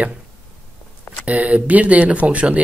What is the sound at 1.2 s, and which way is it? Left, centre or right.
Speech, right.